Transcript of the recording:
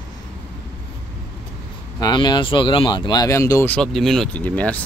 Am mers o grămadă, mai aveam 28 de minute de mers.